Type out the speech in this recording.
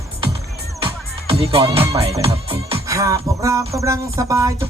พิธีกรท่านใหม่นะครับ หากพวกเรากำลังสบายจะ